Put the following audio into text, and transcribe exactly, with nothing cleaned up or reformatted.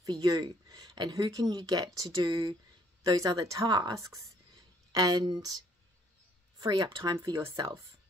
for you? And who can you get to do those other tasks and free up time for yourself?